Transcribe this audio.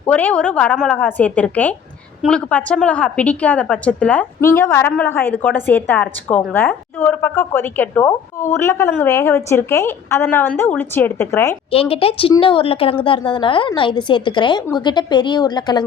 ஒரே ஒரு வரமிளகா சேர்த்துருக்கேன். உங்களுக்கு பச்சை மிளகா பிடிக்காத பட்சத்தில் நீங்கள் வரமிளகா இது கூட சேர்த்து அரைச்சிக்கோங்க. இது ஒரு பக்கம் கொதிக்கட்டும். இப்போ உருளைக்கிழங்கு வேக வச்சுருக்கேன். அதை நான் வந்து உளிச்சு எடுத்துக்கிறேன். என்கிட்ட சின்ன உருளைக்கிழங்கு தான் இருந்ததுனால நான் இது சேர்த்துக்கிறேன். உங்ககிட்ட பெரிய உருளைக்கிழங்கு.